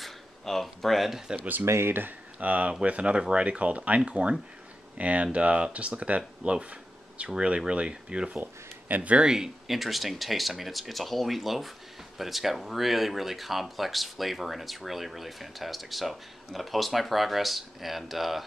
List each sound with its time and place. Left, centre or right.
0.0 s speech: centre
1.6 s speech: right
2.4 s speech: right
6.6 s a sound: right
7.3 s speech: right
8.4 s speech: right
9.1 s speech: right
9.4 s speech: centre